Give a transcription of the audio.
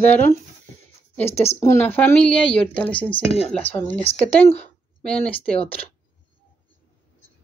Esta es una familia y ahorita les enseño las familias que tengo. Vean este otro.